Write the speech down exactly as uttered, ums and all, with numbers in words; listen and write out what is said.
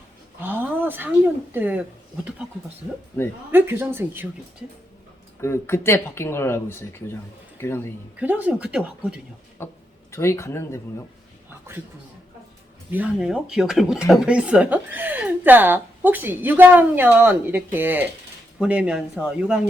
아, 사 학년 때 워터파크 갔어요? 네. 왜 교장선생님 기억이 없지? 그 그때 바뀐 걸로 알고 있어요. 교장 교장 선생님. 교장선생님 그때 왔거든요. 아, 저희 갔는데 보면. 아, 그랬구나. 미안해요. 기억을 못하고 있어요. 자, 혹시 육 학년 이렇게 보내면서 육 학년